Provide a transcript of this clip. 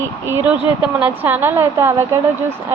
ఈరోజు అయితే మన ఛానల్ అయితే అవకాడో జ్యూస్.